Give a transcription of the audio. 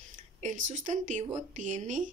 El sustantivo tiene